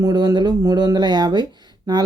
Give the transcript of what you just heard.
300, 350,